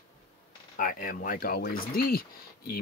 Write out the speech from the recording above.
I am, like always, the